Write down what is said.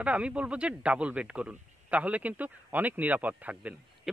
আমি বলবো যে ডাবল বেড করুন, তাহলে কিন্তু অনেক নিরাপদ থাকবেন।